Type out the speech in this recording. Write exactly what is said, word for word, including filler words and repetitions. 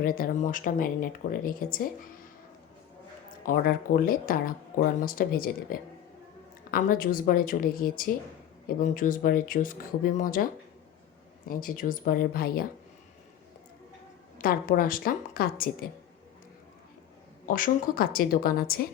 তারা মশলা ম্যারিনেট করে রেখেছে। অর্ডার করলে তারা কোরাল মাছটা ভেজে দেবে। আমরা জুস বারে চলে গিয়েছি এবং জুস বারের জুস খুবই মজা। এই যে জুস বারের ভাইয়া। তারপর আসলাম কাচ্চিতে। অসংখ্য কাচ্চির দোকান আছে।